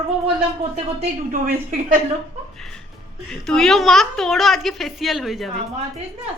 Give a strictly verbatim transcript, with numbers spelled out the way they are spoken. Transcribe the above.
বললাম, করতে করতেই দুটো বেজে গেল। তুইও মা, তোরও আজকে ফেসিয়াল হয়ে যাবে। আমাদের না।